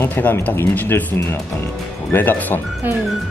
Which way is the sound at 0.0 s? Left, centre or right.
Left.